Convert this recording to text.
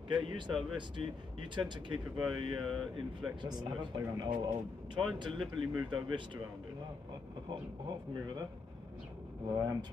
Use that wrist. You tend to keep a very inflexible wrist. Let's have a play around. I'll try and deliberately move that wrist around it. No, I can't move it there. Although I am.